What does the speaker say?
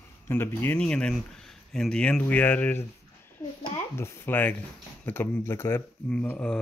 In the beginning, and then in the end we added The flag. The flag, like a.